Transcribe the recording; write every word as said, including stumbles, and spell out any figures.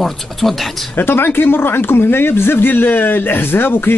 توضحت. طبعا كيمروا عندكم هنايا بزاف ديال الأحزاب وكي.